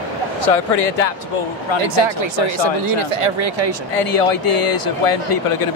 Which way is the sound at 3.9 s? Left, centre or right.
Left.